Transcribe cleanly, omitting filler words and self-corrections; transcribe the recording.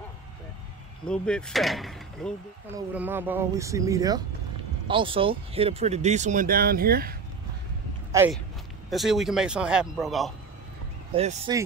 A little bit fat. A little bit on over to my ball. We see me there. Also, hit a pretty decent one down here. Hey, let's see if we can make something happen, Brokaw. Let's see.